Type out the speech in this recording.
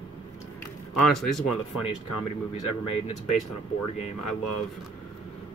Honestly, this is one of the funniest comedy movies ever made, and it's based on a board game. I love